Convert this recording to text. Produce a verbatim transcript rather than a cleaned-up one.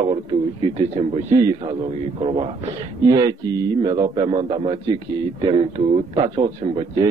Gortu gyute chenpo shi la zogi korwa. Ye ki medo pema dama chi ki teng tu ta cho chenpo je.